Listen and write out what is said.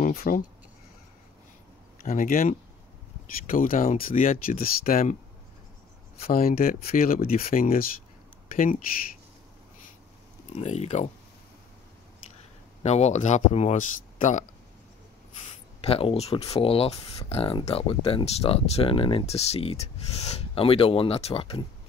From. And again, just go down to the edge of the stem, find it, feel it with your fingers, pinch, and there you go. Now what had happened was that petals would fall off and that would then start turning into seed, and we don't want that to happen.